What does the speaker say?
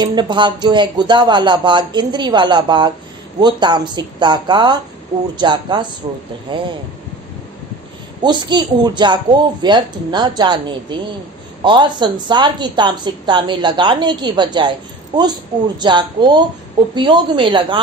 निम्न भाग जो है, गुदा वाला भाग, इंद्री वाला भाग, वो तामसिकता का ऊर्जा का स्रोत है। उसकी ऊर्जा को व्यर्थ न जाने दें और संसार की तामसिकता में लगाने की बजाय उस ऊर्जा को उपयोग में।